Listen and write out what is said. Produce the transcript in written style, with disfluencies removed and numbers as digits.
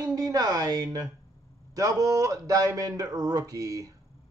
99 double diamond rookie.